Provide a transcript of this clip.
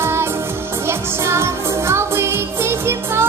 Як шанс новий цей зірковий.